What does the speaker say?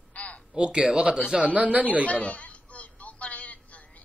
オッケー、わかった。じゃあ、何がいいかな。ボーカルユニットでね。